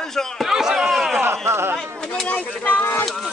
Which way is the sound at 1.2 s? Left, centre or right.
Right.